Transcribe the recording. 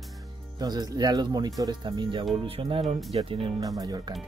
Entonces ya los monitores también ya evolucionaron, ya tienen una mayor cantidad.